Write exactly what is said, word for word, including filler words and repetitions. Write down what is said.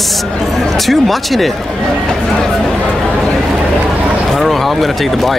Too much in it. I don't know how I'm gonna take the bite.